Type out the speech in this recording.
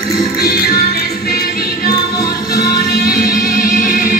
La despedida vos done.